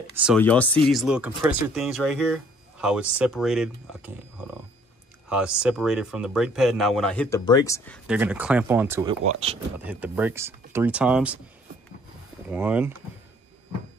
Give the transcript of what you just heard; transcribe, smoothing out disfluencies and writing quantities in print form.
So y'all see these little compressor things right here? How it's separated. I can't, hold on. How it's separated from the brake pad. Now, when I hit the brakes, they're gonna clamp onto it. Watch. I hit the brakes 3 times. 1,